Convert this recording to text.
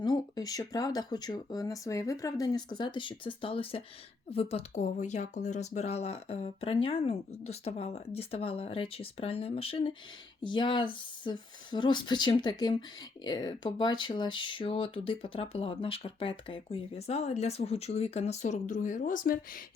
Ну, щоправда, хочу на своє виправдання сказати, що це сталося випадково. Я коли розбирала прання, ну, діставала речі з пральної машини, я з розпачем таким побачила, що туди потрапила одна шкарпетка, яку я в'язала для свого чоловіка на 42 розмір.